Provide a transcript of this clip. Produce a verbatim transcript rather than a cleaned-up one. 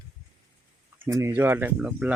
અને જો આ ટાઈપનો.